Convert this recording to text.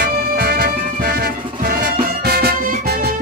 (no speech)